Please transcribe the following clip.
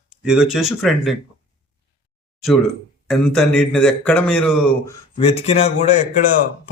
ఇది వచ్చేసి front neck. చూడు ఎంత నీట్నెస్, ఎక్కడ మీరు వెతికినా కూడా ఎక్కడ.